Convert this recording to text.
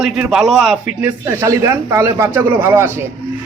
কোয়ালিটির ভালো ফিটনেস শালি দেন, তাহলে বাচ্চাগুলো ভালো আসে।